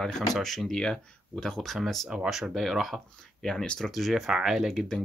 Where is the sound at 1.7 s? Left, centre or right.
Centre.